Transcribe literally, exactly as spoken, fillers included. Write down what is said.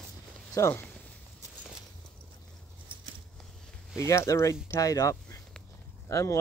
So, we got the rig tied up. I'm